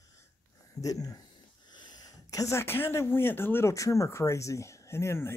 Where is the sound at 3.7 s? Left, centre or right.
Left.